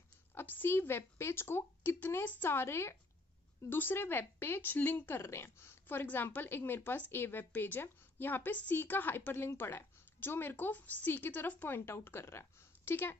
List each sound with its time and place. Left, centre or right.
0.3 s speech: left
11.8 s speech: left